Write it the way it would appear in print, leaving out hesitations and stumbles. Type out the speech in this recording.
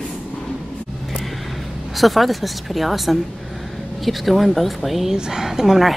So far, this bus is pretty awesome. It keeps going both ways. I think Mom and I are